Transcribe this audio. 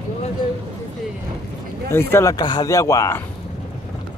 Ahí está la caja de agua.